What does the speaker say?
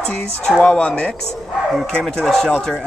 Maltese Chihuahua mix who came into the shelter.